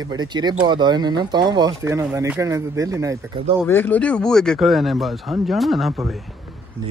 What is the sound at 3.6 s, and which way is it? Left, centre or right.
Speech, centre.